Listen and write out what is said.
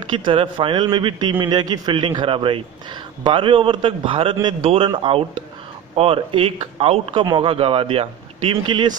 की तरह फाइनल में भी टीम इंडिया की फील्डिंग खराब रही। 12वें ओवर तक भारत ने 2 रन आउट और एक आउट का मौका गंवा दिया। टीम के लिए।